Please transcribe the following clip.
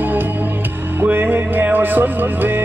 Quê nghèo xuân về.